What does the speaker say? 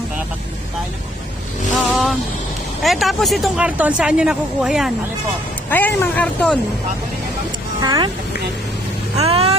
Tayo na po. Oo. Eh, tapos itong karton, saan nyo nakukuha yan? Ano po? Ayan, yung mga karton. Tato din yan, ma'am. Ha? Ah,